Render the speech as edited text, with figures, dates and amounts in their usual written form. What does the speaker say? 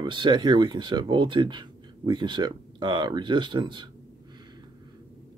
A set here, we can set voltage, we can set resistance.